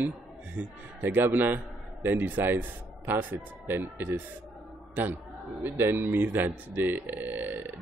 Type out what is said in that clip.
The governor then decides, pass it, then it is done. It then means that the